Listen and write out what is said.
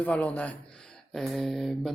Wywalone.